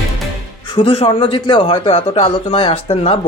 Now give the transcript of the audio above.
শুধু স্বর্ণ জিতলেও হয়তো এতটা আলোচনায় আসতেন না।